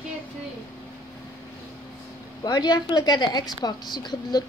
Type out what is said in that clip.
Can't see. Why do you have to look at the Xbox? You could look.